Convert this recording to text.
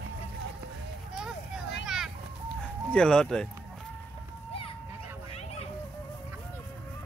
Chưa lột rồi.